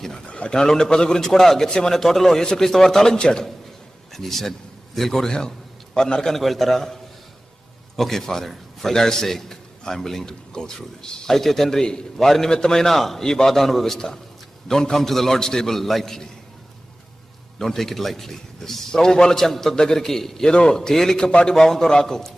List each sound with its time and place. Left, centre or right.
0.3 s a sound: left
0.5 s a man's voice: centre
1.6 s a man's voice: centre
1.9 s a man's voice: centre
3.2 s a man's voice: left
4.1 s a man's voice: centre
6.3 s a man's voice: centre
17.6 s a man's voice: centre
20.5 s a man's voice: left
20.7 s a man's voice: centre